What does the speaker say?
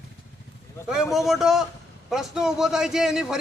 તો એ બહુ મોટો પ્રશ્ન ઊભો થાય છે. એની ફરી.